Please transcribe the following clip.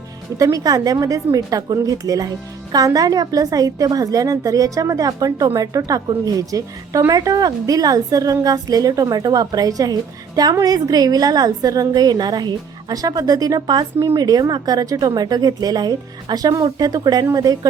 इथं मी कांद्यामध्येच मीठ टाकून घेतलेलं आहे. कांदा आणि आपलं साहित्य भाजल्यानंतर याच्यामध्ये आपण टोमॅटो टाकून घ्यायचे. टोमॅटो अगदी लालसर रंग असलेले टोमॅटो वापरायचे आहेत, त्यामुळेच ग्रेव्हीला लालसर रंग येणार आहे. अशा पद्धतीनं 5 मी मीडियम आकाराचे टोमॅटो घेतलेले आहेत. अशा मोठ्या तुकड्यांमध्ये.